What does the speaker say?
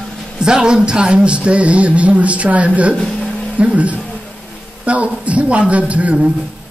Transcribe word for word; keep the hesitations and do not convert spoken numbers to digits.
Valentine's Day, and he was trying to, he was, well, he wanted to.